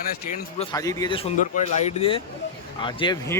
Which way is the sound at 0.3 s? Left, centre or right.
Centre.